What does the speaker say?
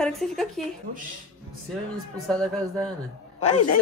Quero que você fique aqui. Oxi, você vai me expulsar da casa da Ana. Ué, e daí?